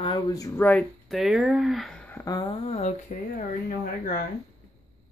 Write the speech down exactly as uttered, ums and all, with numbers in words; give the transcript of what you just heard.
I was right there. Uh, okay, I already know how to grind.